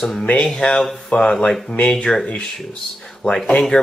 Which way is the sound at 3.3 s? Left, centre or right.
Centre.